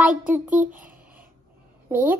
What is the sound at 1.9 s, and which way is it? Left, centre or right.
Speech, centre.